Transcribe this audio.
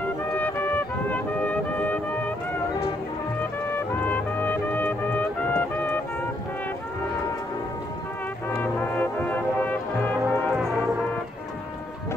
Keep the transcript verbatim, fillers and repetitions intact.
(no speech)